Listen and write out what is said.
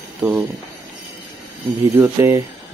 তো ভিডিওতে।